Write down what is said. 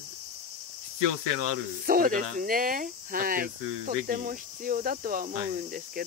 必要性のある、そうですね。はい。とっても必要だとは思うんですけど。